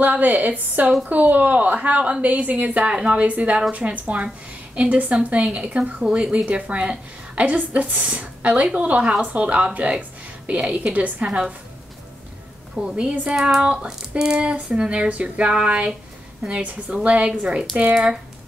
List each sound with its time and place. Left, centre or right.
0.0 s a woman's voice: right
12.9 s a woman's voice: right